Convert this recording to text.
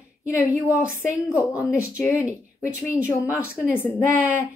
You know, you are single on this journey, which means your masculine isn't there.